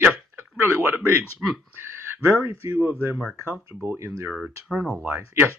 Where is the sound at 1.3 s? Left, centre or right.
Centre.